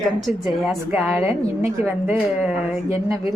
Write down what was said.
Welcome to Jaya's garden. இன்றைக்கி வந்து என்ன